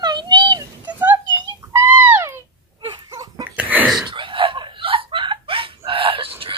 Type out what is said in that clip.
My name, because I'll hear you cry.